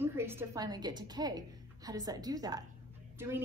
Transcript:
Increase to finally get to K. How does that do that? Do we